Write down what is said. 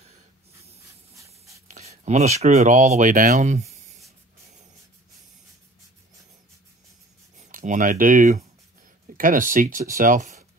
I'm going to screw it all the way down. When I do, it kind of seats itself.